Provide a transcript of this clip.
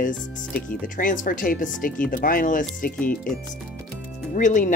Is sticky. The transfer tape is sticky. The vinyl is sticky. It's really